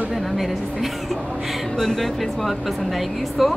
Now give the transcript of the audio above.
होते हैं ना मेरे जैसे, उनको ये प्लेस बहुत पसंद आएगी। सो।